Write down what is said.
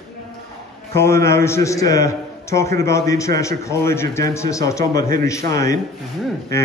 Colin, I was just talking about the International College of Dentists. I was talking about Henry Schein.